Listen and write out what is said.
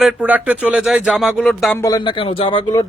প্রোডাক্টে চলে যাই। জামাগুলোর দাম বলেন না কেন? জামাগুলোর।